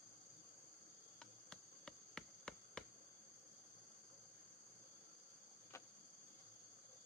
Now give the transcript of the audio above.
(no speech)